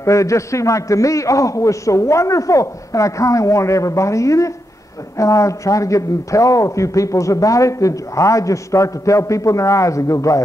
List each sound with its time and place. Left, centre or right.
0.0 s a man's voice: left